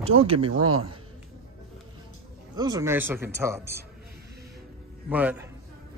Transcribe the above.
Don't get me wrong. Those are nice looking tubs, but